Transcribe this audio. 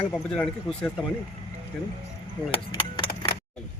పంపించడానికి కృషి చేస్తామని నేను చేస్తున్నాను.